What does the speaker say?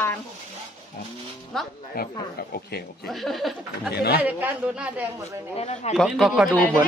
เนาะ ครับครับโอเคโอเค โอเคเนาะ ราชการดูหน้าแดงหมดเลยเนี่ย ก็ดูเหมือน